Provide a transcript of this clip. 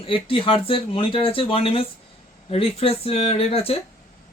80 হার্টজের monitor আছে, 1 ms refresh rate আছে।